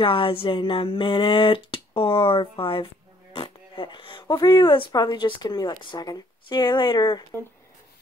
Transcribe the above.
Guys in a minute or five. Well, for you, it's probably just gonna be like a second. See you later.